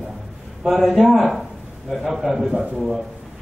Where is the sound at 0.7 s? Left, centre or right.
Centre.